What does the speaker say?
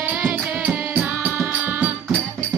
Jai Ram.